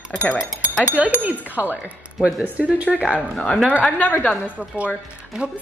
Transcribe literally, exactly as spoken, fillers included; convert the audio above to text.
Okay, wait. I feel like it needs color. Would this do the trick? I don't know. I've never, I've never done this before. I hope this